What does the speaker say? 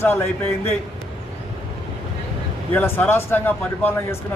అయిపోయింది. ఇలా సరాష్ట్రంగా పరిపాలన చేసుకున్న.